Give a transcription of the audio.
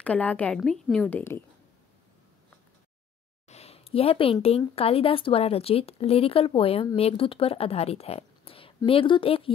Kala academy, new Delhi. यह painting Kalidas द्वारा रचित लिरिकल पोएम मेघदूत पर आधारित है। मेघदूत एक